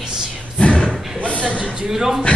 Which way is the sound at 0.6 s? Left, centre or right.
Left.